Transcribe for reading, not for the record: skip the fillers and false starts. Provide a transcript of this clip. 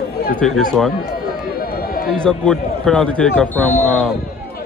To take this one. He's a good penalty taker from.